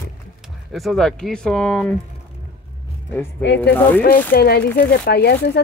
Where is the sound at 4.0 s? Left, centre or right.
Left.